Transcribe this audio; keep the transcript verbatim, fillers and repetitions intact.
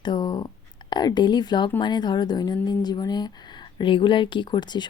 তো daily vlog মানে ধরো দৈনন্দিন জীবনে রেগুলার কী করছি।